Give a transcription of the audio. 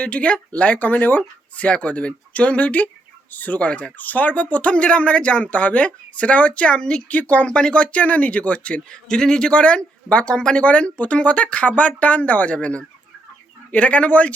ভিডিওটিকে like, comment এবং share করে দেবেন। চলুন ভিডিওটি শুরু করা যাক। সর্বপ্রথম যেটা আপনাকে জানতে হবে সেটা হচ্ছে আপনি কি কোম্পানি করছেন না নিজে করছেন। যদি নিজে করেন বা কোম্পানি করেন, প্রথম কথা খাবার টান দেওয়া যাবে না। এটা কেন বলছি?